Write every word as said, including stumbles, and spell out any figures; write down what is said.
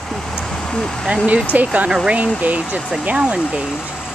A new take on a rain gauge. It's a gallon gauge.